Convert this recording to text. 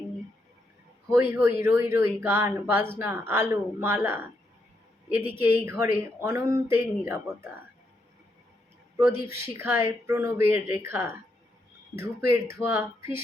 হই হই রই রই গান বাজনা আলো মালা, এদিকে এই ঘরে অনন্তের নীরবতা। প্রদীপ শিখায় প্রণবের রেখা, ধূপের ধোঁয়া ফিস।